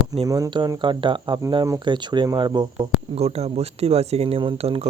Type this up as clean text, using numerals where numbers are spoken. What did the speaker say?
নিমন্ত্রণ কার্ডটা আপনার মুখে ছুঁড়ে মারবো। গোটা বস্তিবাসীকে নিমন্ত্রণ।